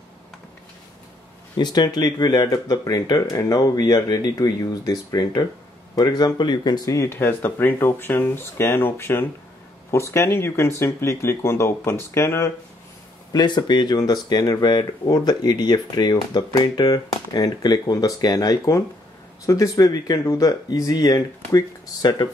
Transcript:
Instantly it will add up the printer, and now we are ready to use this printer. For example, you can see it has the print option, scan option. For scanning, you can simply click on the open scanner, place a page on the scanner bed or the ADF tray of the printer and click on the scan icon. So this way we can do the easy and quick setup.